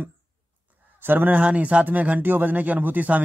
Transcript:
श्रवण हानि, साथ में घंटियों बजने की अनुभूति शामिल।